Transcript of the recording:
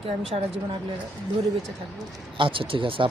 আমি সারা জীবন আগলে ধরে বেঁচে থাকবো। আচ্ছা, ঠিক আছে।